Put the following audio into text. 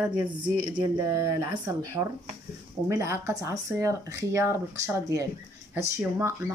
ديال الزيت ديال العسل الحر، وملعقه عصير خيار بالقشره ديالو. هادشي هما.